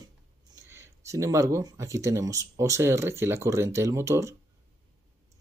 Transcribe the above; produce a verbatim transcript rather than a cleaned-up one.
Sin embargo, aquí tenemos O C R, que es la corriente del motor.